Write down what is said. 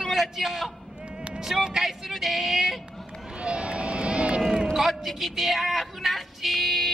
友達を紹介するで。こっち来てや、ふなっしー。